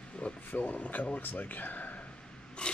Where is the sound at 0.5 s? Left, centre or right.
Left.